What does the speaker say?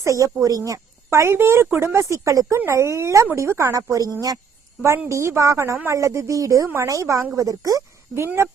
செய்ய போறீங்க. பல்வேறு குடும்ப சிக்கலுக்கு நல்ல முடிவு காண போறீங்க. வண்டி, வாகனம் அல்லது வீடு, மனை வாங்குவதற்கு விண்ணப்ப.